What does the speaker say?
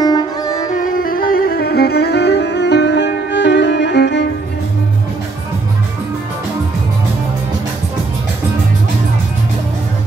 (no speech)